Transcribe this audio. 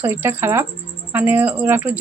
শরীরটা খারাপ, মানে ওরা একটু।